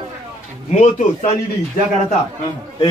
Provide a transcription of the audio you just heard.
Moto, sanili, Jakarta.